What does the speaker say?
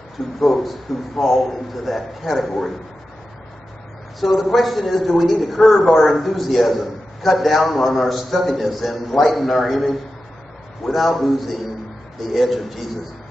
to folks who fall into that category. So the question is, do we need to curb our enthusiasm, cut down on our stuffiness, and lighten our image without losing the edge of Jesus?